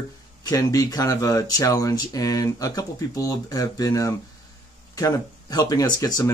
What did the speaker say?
can be kind of a challenge, and a couple people have been kind of helping us get some